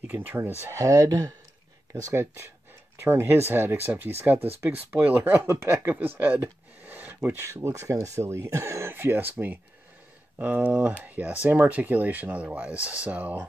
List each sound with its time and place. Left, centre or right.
0.0 s speech: right
0.7 s speech: right
1.9 s speech: right
8.9 s speech: right